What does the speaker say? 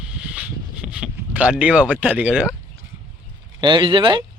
ખાડીમાં પથ્થારી કર્યો હે વિજયભાઈ.